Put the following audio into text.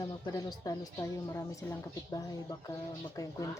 Magpadalos-dalos tayo, marami silang kapitbahay, baka magkaengkwentro.